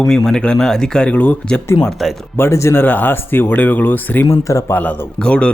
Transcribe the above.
ಭೂಮಿ ಮನೆಗಳನ್ನ ಅಧಿಕಾರಿಗಳು ಜಪ್ತಿ ಮಾಡ್ತಾ ಇದ್ರು. ಬಡ ಜನರ ಆಸ್ತಿ ಒಡವೆಗಳು ಶ್ರೀಮಂತರ ಪಾಲಾದವು. ಗೌಡರು.